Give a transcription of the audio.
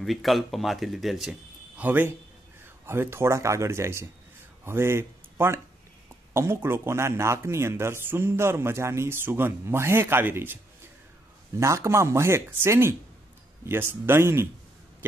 વિકલ્પમાંથી લીધેલ છે. હવે થોડાક આગળ જાય છે. હવે પણ અમુક લોકોના નાકની અંદર સુંદર મજાની સુગંધ, મહેક આવી રહી છે. નાકમાં મહેક શેની? યસ, દહીંની.